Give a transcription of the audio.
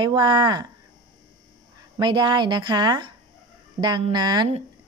ว่า ไม่ได้นะคะ ดังนั้น